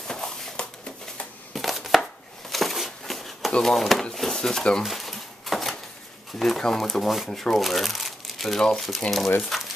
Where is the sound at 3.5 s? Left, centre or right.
Centre.